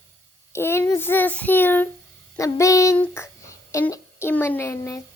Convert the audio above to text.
In the seal, the bank, in imminent.